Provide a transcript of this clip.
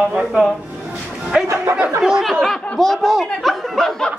Ay, Bobo! Bobo!